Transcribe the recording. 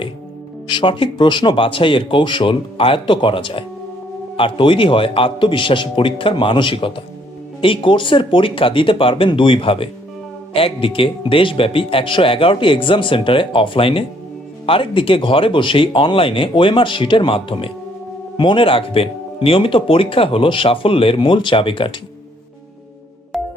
সঠিক প্রশ্ন বাছাইয়ের কৌশল আয়ত্ত করা যায় আর তৈরি হয় আত্মবিশ্বাসী পরীক্ষার মানসিকতা। এই কোর্সের পরীক্ষা দিতে পারবেন দুইভাবে। একদিকে দেশব্যাপী 111টি এক্সাম সেন্টারে অফলাইনে, আরেকদিকে ঘরে বসেই অনলাইনে ওএমআর শিটের মাধ্যমে। মনে রাখবেন, নিয়মিত পরীক্ষা হলো সাফল্যের মূল চাবিকাঠি।